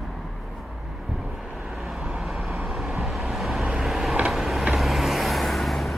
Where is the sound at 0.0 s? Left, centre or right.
Centre.